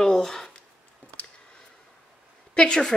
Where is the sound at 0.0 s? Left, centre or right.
Centre.